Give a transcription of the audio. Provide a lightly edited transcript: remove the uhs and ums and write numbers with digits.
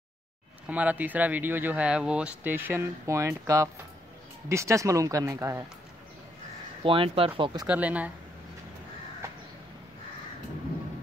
हमारा तीसरा वीडियो जो है वो स्टेशन पॉइंट का डिस्टेंस मालूम करने का है। पॉइंट पर फोकस कर लेना है।